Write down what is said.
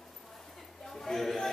If you have